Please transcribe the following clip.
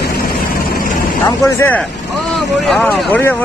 কাম কৰিছে? বঢ়িয়া।